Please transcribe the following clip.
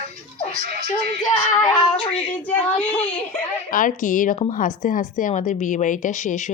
আর কি, এরকম হাসতে হাসতে আমাদের বিয়ে বাড়িটা শেষ।